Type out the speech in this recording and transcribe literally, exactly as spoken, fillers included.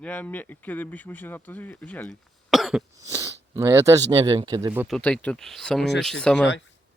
Nie wiem, kiedy byśmy się za to wzięli. No ja też nie wiem kiedy, bo tutaj to są już same. Dzisiaj.